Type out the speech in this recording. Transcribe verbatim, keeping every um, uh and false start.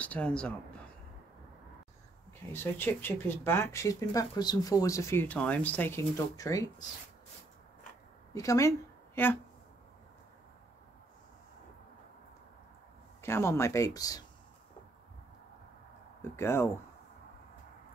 Turns up. Okay, so Chip Chip is back. She's been backwards and forwards a few times taking dog treats. You come in? Yeah. Come on, my babes. Good girl.